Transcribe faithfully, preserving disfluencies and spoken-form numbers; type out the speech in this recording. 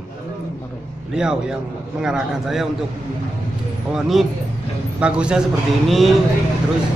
Beliau yang mengarahkan saya untuk, oh ini bagusnya seperti ini, terus.